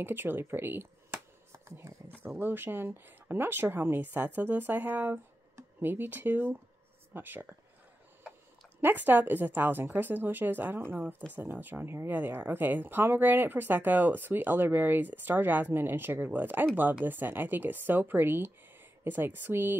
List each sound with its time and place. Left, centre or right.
0.0 s a sound: right
2.0 s speech: right
8.8 s speech: right
12.1 s speech: right